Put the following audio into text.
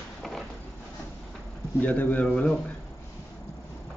Ya te voy a volver loca.